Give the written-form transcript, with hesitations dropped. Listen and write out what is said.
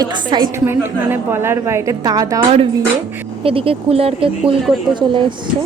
Excitement মানে বলার বাইরে, দাদার বিয়ে। এদিকে কুলারকে কুল করতে চলে এসছে।